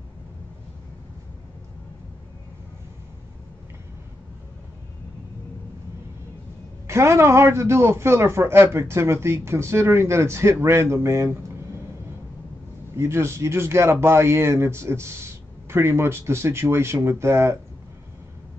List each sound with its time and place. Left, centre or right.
6.9 s speech: right
12.9 s speech: right